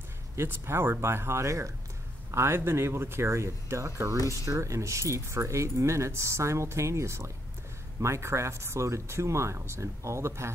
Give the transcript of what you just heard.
It's powered by hot air. I've been able to carry a duck, a rooster, and a sheep for 8 minutes simultaneously. My craft floated 2 miles and all the passengers.